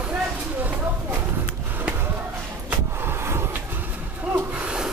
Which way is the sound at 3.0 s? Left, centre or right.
Right.